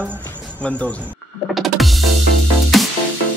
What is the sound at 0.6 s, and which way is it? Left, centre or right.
Speech, centre.